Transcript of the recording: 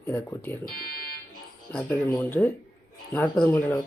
இதை கூட்டிடணும். 43 43.